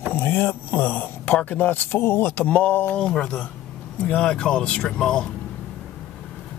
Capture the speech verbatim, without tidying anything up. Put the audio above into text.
Yep, uh, parking lot's full at the mall, or the, yeah, I call it a strip mall.